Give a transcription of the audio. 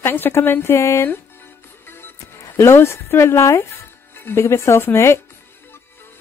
Thanks for commenting. Lowe's Thrill Life, big up yourself, mate.